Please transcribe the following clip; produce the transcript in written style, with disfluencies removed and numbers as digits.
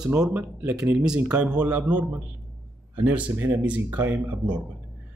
Normal، لكن ال mesenchyme هو اللي abnormal. هنرسم هنا mesenchyme abnormal.